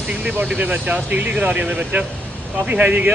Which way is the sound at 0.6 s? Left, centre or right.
Right.